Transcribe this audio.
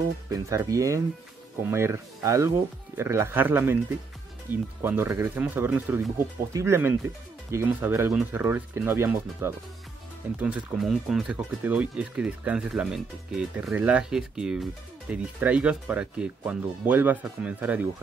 Pensar bien, comer algo, relajar la mente, y cuando regresemos a ver nuestro dibujo posiblemente lleguemos a ver algunos errores que no habíamos notado. Entonces, como un consejo que te doy es que descanses la mente, que te relajes, que te distraigas para que cuando vuelvas a comenzar a dibujar.